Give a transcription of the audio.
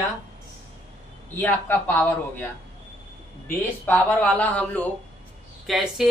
ये आपका पावर हो गया। बेस पावर वाला हम लोग कैसे।